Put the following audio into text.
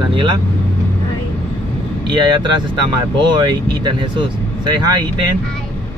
Daniela. Hi. Y allá atrás está my boy, Ethan Jesus. Say hi, Ethan. Hi.